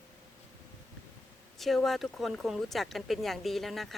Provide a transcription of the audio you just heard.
เชื่อว่าทุกคนคงรู้จักกันเป็นอย่างดีแล้วนะคะ